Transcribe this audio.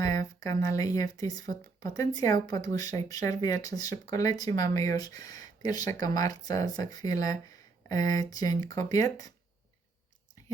W kanale EFT Swój Potencjał po dłuższej przerwie. Czas szybko leci, mamy już 1 marca, za chwilę Dzień Kobiet.